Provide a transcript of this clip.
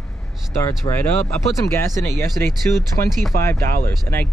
Starts right up. I put some gas in it yesterday too, $25, and I